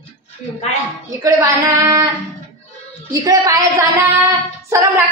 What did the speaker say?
इकडे बाना, इकडे पाय जाना, सरम.